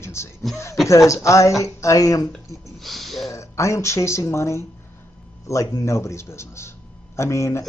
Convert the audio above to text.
Agency, because I am chasing money like nobody's business. I mean,